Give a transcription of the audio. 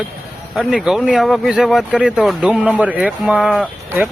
આજની ઘઉંની આવક વિશે વાત કરીએ તો ડૂમ નંબર 1માં 1.